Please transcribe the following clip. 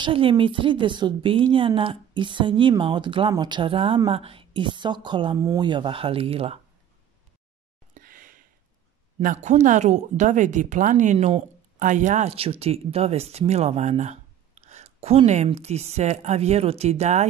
Pošalji mi 30 Binjana i sa njima od glamoča Rama i sokola Mujova Halila. Na kunaru dovedi planinu, a ja ću ti dovest Milovana. Kunem ti se, a vjeru ti dajem.